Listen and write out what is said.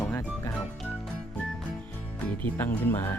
2519 ปีที่ตั้งขึ้นมา